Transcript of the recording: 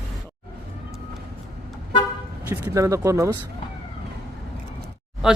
Çift kilitlemede kornamız.